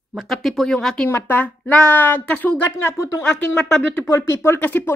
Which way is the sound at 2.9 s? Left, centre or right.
Left.